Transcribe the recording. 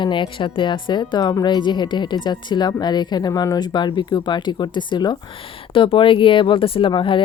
একসাথে আছে। তো আমরা এই যে হেঁটে হেঁটে যাচ্ছিলাম, আর এখানে মানুষ বারবিকিউ পার্টি করতেছিল। তো পরে গিয়ে বলতেছিলাম, আহারে।